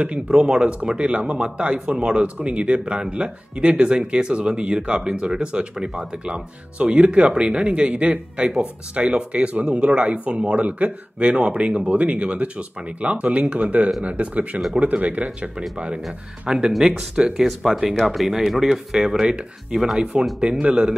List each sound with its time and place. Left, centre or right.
0.3 s speech: right
16.4 s speech: centre
19.2 s speech: right